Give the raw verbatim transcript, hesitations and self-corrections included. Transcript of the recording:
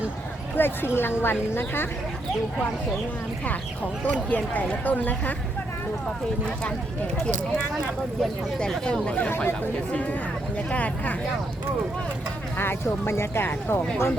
เพื่อชิงรางวัลนะคะ ดูความสวยงามค่ะ ของต้นเทียนแต่ละต้นนะคะ ดูประเพณีการแห่เทียนของต้นเทียนของแต่ละต้นนะคะ บรรยากาศค่ะ อาชมบรรยากาศของต้น